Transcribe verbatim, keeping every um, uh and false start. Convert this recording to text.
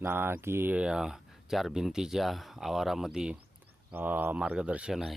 ना की चार भिंतीच्या आवारामध्ये मार्गदर्शन आहे.